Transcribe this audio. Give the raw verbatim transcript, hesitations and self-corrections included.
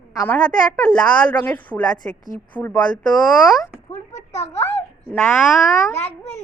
আমার হাতে একটা লাল রঙের ফুল আছে, কি ফুল বলতো? ফুল টগর। না। ডাস্টবিন।